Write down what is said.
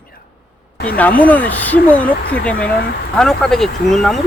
이 나무는 심어 놓게 되면은 간혹가다게 죽는 나무도.